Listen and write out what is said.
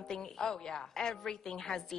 Oh, yeah. Everything has